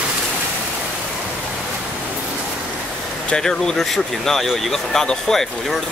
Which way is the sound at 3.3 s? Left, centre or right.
Centre.